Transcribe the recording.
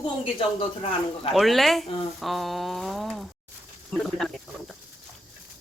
공기 정도 들어가는 것 같아. 원래? 어. 어.